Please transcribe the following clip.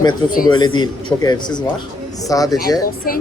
Metrosu böyle değil. Çok evsiz var. Sadece